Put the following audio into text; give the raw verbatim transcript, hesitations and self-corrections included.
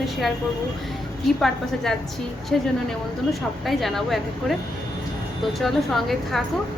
Share করব, কী পারপাসে যাচ্ছি, সেজন্য নেমন্তন্ন, সবটাই জানাবো এক এক করে। তো চলো সঙ্গে থাকো।